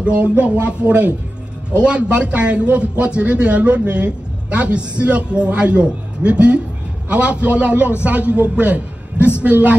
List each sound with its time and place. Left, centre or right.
0.0 s a man's voice: right